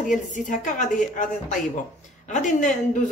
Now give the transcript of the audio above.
ديال الزيت هكا غادي نطيبو. غادي ندوزو.